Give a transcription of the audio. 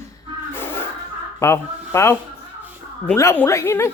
เป่าเป่า หมุนแล้วหมุนแล้วอีกนิดนึง